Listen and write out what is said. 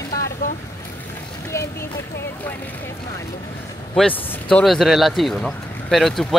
Embargo, ¿quién dice que es bueno y que es malo? Pues todo es relativo, ¿no? Pero tú puedes.